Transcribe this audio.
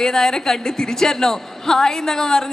നായരെ കണ്ട് തിരിച്ചറിഞ്ഞോ ഹായ് എന്നൊക്കെ പറഞ്ഞ്.